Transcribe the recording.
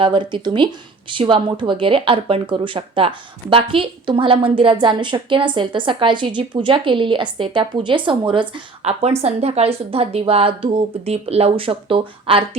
वरती तुम्ही शिवामूठ वगैरे अर्पण करू शकता. बाकी तुम्हाला मंदिरात जाणं शक्य नसेल तर सकाळची जी पूजा केलेली असते त्या पूजेसमोरच आपण संध्याकाळीसुद्धा दिवा, धूप, दीप लावू शकतो, आरती.